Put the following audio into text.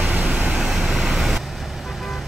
(no speech)